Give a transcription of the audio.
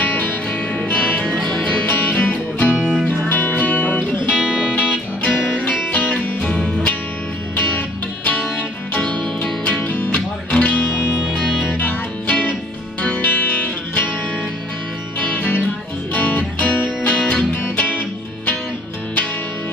(no speech)